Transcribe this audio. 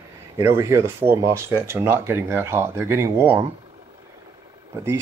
And over here, the four MOSFETs are not getting that hot. They're getting warm, but these